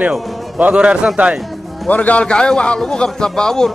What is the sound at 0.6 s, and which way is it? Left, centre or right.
Speech, right.